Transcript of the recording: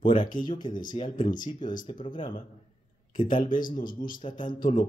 Por aquello que decía al principio de este programa, que tal vez nos gusta tanto lo